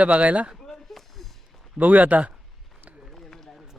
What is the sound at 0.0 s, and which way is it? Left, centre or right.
Speech, right.